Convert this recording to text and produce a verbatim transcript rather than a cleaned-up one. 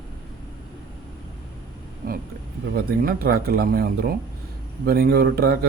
Okay, இப்போ பார்த்தீங்கன்னா track எல்லாமே வந்துடும். இப்போ நீங்கள் ஒரு ட்ராக்கை